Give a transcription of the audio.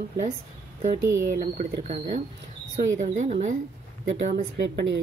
Plus 30 ALM கொடுத்துருக்காங்க. So இதை வந்து நம்ம இந்த டேர்மை ஸ்ப்ளிட் பண்ணி.